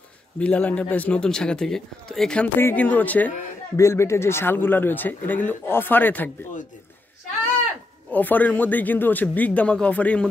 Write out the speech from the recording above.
Bilal enterprise নতুন শাখা থেকে। তো এখান থেকে কিন্তু হচ্ছে বেলভেটের যে শালগুলা রয়েছে এটা কিন্তু অফারে থাকবে। অফারের মধ্যেই কিন্তু হচ্ছে বিগ ধামাকা অফারের।